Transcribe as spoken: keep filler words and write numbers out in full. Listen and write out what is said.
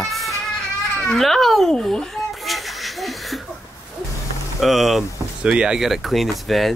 No! Um, so yeah, I gotta clean this van.